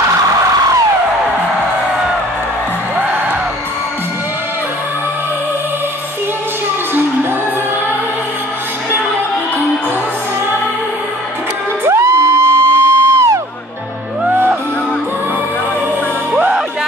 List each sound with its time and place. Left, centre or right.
3.0 s music: right
11.8 s music: right